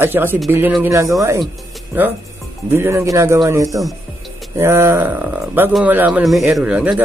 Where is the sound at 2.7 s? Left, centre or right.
Centre.